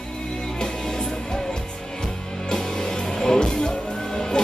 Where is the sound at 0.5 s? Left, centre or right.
Centre.